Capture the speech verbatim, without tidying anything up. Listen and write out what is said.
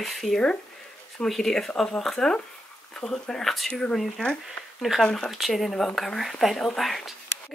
Vier. Dus dan moet je die even afwachten. Volgens ik ben er echt super benieuwd naar. Nu gaan we nog even chillen in de woonkamer bij de open haard.